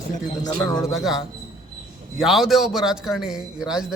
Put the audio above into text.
ಸ್ಥಿತಿ ಇದನ್ನೆಲ್ಲ ನೋಡಿದಾಗ ಯಾವುದೇ ಒಬ್ಬ ರಾಜಕಾರಣಿ ಈ ರಾಜ್ಯದಲ್ಲಿ.